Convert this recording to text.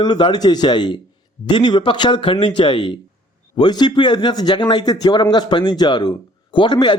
దాడి చేశాయి. దీన్ని విపక్షాలు ఖండించాయి. వైసీపీ అధినేత జగన్ అయితే తీవ్రంగా స్పందించారు. కూటమి.